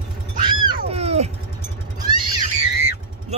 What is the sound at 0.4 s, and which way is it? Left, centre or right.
Cat, centre.